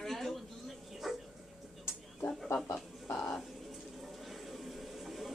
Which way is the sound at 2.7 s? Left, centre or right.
Left.